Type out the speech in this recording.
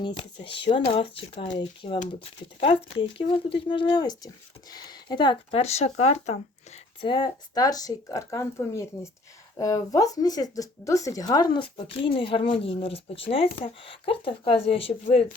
Місяця, що на вас чекає, які вам будуть підказки, які у вас будуть можливості. І так, перша карта — це старший аркан "Помірність". У вас місяць досить гарно, спокійно і гармонійно розпочнеться. Карта вказує, щоб ви